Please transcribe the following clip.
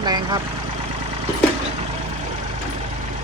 แรงครับ